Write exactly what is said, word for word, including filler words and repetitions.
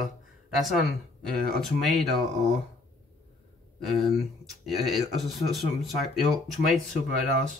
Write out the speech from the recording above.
Der er sådan, øh, og tomater og, øh, ja, og så, så som sagt, jo, tomatsuppe er der også.